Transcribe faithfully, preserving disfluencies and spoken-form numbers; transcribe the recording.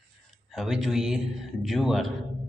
હવે જોઈએ જુવાર.